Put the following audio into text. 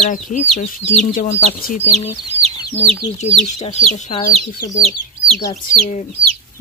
রাখি। ফ্রেশ ডিম যেমন পাচ্ছি, তেমনি মুরগির যে বিষটা সেটা সার হিসেবে গাছে।